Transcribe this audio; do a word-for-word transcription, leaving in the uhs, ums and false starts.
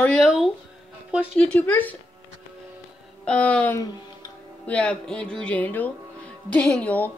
Mario Plus YouTubers. Um, we have Andrew Daniel, Daniel.